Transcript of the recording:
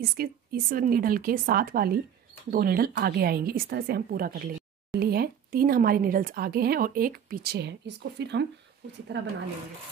इस नीडल के साथ वाली 2 नीडल आगे आएंगी। इस तरह से हम पूरा कर लेंगे। ली है 3 हमारी नीडल्स आगे हैं और एक पीछे है। इसको फिर हम उसी तरह बना लेंगे।